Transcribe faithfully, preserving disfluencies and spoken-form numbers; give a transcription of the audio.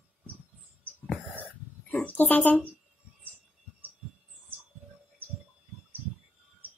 好，第三针。